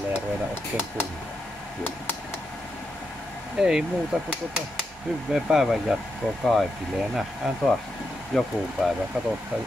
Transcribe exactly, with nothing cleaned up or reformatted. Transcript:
Ja ruveta oikein kunnolla. Ei muuta kuin tuota hyvää päivän jatkoa kaikille ja nähdään taas joku päivä. Katsotaan.